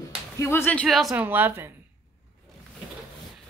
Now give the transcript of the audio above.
He was in 2011.